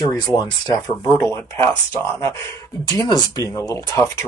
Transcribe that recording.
Series-long staffer Myrtle had passed on. Dina's being a little tough to